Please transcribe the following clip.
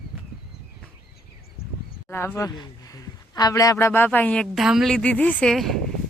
આપણે આપણા બાપા અહીં એક ધામલી દીધી છે.